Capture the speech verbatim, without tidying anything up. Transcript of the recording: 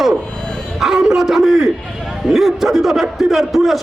আমরা জানি নির্যাতিত ব্যক্তিদের দূরে।